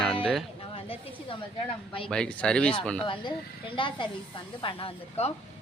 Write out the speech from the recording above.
வந்து நம்ம வந்து திருச்சி சம்பளத்தில் நம்ம bike bike service பண்ண. வந்து ரெண்டாவது சர்வீஸ் வந்து பண்ண வந்திருக்கோம்.